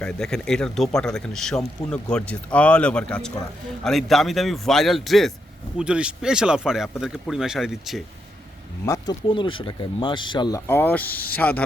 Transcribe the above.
দেখেন এটার দোপাটা দেখেন, সম্পূর্ণ gorgeous, all over কাজ করা। আর এই দামি দামি ভাইরাল ড্রেস পুজোর স্পেশাল অফারে আপনাদেরকে পূর্ণিমা শাড়ি দিচ্ছে মাত্র 1500 টাকায়। মাশাআল্লাহ, অসাধারণ।